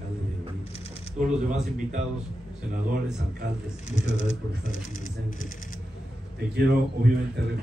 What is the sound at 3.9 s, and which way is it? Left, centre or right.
Speech, left.